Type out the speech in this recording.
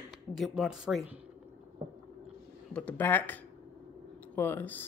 Get one free. But the back was.